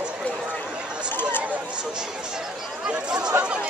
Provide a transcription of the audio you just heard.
Carolina High School Athletic Association. Welcome to.